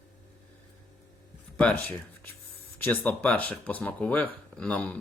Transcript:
В числа перших посмакових нам.